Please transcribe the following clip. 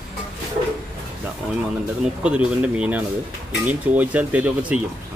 ഇതാ ഓൻ വന്നിട്ടുണ്ട്. അത് 30 രൂപന്റെ മീനാണത്. ഇനിയും ചോദിച്ചാൽ തരുമൊക്കെ ചെയ്യും.